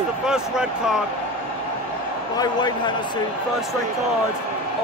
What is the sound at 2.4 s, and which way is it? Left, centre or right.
Speech, centre.